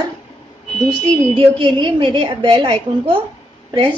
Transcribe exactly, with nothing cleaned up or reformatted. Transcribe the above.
दूसरी वीडियो के लिए मेरे बेल आइकन को प्रेस।